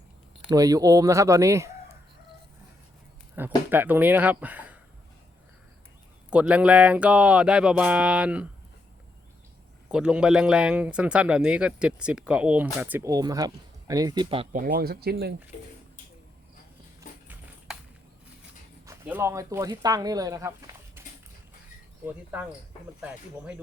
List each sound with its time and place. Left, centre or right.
0.5 s speech: centre
3.3 s speech: centre
6.3 s speech: centre
9.9 s speech: centre; by 14.6 s right
14.6 s speech: right
17.7 s a sound: centre
18.9 s speech: centre
22.0 s speech: centre